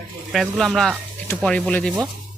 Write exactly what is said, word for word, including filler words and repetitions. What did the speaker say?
প্রাইসগুলো আমরা একটু পরেই বলে দিব।